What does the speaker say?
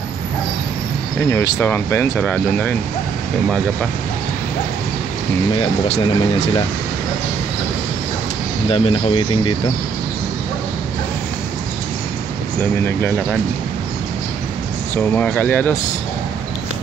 Yun, yung restaurant pa yun, sarado na rin. Umaga pa. Maya, bukas na naman yan sila. Ang dami naka-waiting dito. Ang dami naglalakad. So mga kaaliados,